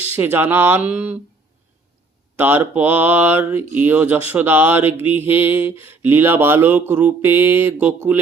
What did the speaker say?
জানান। তারপর ইয় যশোদার গৃহে লীলা বালক রূপে গোকুলে।